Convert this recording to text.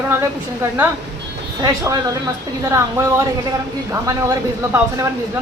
आलो कुशनकडनं, फ्रेश वगैरे झाले मस्त की जरा आंघोळ वगैरे केले, कारण की घामाने वगैरे भिजलो, पावसाने पण भिजलो.